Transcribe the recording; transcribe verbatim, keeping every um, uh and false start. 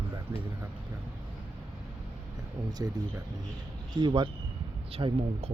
แบบนี้นะครับ องค์เจดีย์แบบนี้ ที่วัด ชัยมงคล